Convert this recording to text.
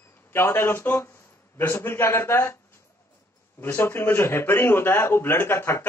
क्या होता है दोस्तों, बेसोफिल क्या करता है, बेसोफिल में जो हेपेरिन होता है वो ब्लड का थक्का।